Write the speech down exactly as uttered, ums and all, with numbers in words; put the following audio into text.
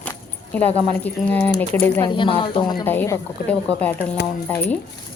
ఇలాగ మనకి neck designs మారుతూ ఉంటాయి, ఒక్కొక్కటి ఒక్కో ప్యాటర్న్లో ఉంటాయి.